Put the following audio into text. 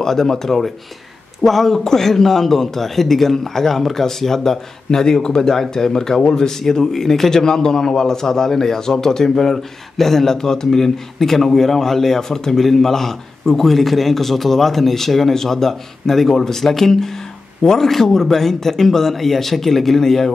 Adama Traore. Waxay ku xirnaan doontaa xidigan cagaha markaasi hadda naadiga kubadda cagta ee markaa Wolves iyadu inay ka jabnaan doonaan waa la saadaalinaya, sababtoo Timo Werner 60 ilaa 70 milyan, ninkan ugu yaraan waxaa leeyahay 40 milyan malaha uu ku heli karaya, inkastoo 70 ay sheeganayso hadda naadiga Wolves. Laakiin wararka warbaahinta in badan ayaa shaki la gelinaya.